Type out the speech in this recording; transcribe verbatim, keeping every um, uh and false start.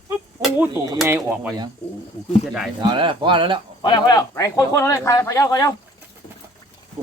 โอ้โหตัวไงออกมายังโอ้โหคือจะได้ เอาแล้วพอแล้วแล้ว พอแล้วพอแล้วไปคนคนเลยขายขยาวขยาว